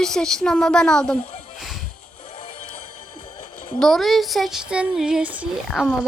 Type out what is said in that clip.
Seçtin ama ben aldım. Doğruyu seçtin Jesse ama.